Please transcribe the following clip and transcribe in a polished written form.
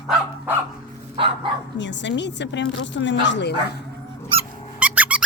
Ні, самій це прям просто неможливо.